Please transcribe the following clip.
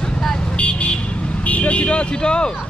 छिटो छिटो छिटो।